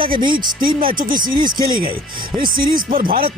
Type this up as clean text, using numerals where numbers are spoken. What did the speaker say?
के बीच 3 मैचों की सीरीज खेली गई। इस सीरीज पर भारत